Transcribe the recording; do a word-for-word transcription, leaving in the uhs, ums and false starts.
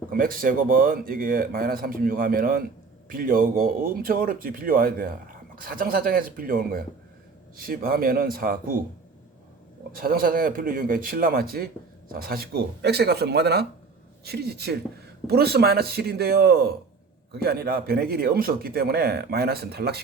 그럼 x제곱은 이게 마이너스 삼십육 하면은 빌려오고, 엄청 어렵지. 빌려와야 돼. 막 사정사정해서 빌려오는 거야. 십 하면은 사, 구. 사정사정해서 빌려주니까 칠 남았지. 자, 사십구. x의 값은 얼마 되나? 칠이지, 칠. 플러스 마이너스 칠인데요. 그게 아니라 변의 길이 음수 없기 때문에 마이너스는 탈락시켜.